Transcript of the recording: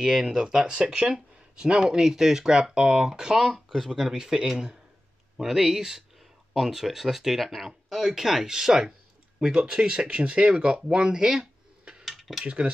The end of that section. So now what we need to do is grab our car, because we're going to be fitting one of these onto it. So let's do that now. Okay, so we've got two sections here. We've got one here, which is going to